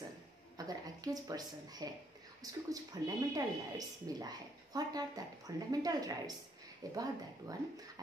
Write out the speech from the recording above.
अगर accused person है, उसको कुछ फंडामेंटल राइट्स मिला है। What are that fundamental rights? About that one.